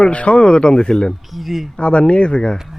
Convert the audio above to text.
সময় মতো টান দিছিলেন। কি রে? আদার নিয়ে গেছে গা।